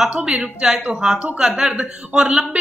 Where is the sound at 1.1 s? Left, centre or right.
Right.